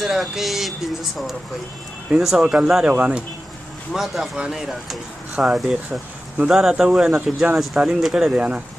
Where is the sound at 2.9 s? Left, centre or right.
Right.